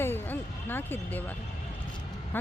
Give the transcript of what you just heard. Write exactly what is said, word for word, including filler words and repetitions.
નાખી જ દેવા.